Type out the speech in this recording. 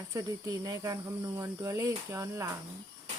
สถิติในการคำนวณตัวเลขย้อนหลัง